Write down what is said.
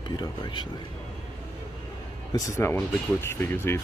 Beat up, actually. This is not one of the glitched figures.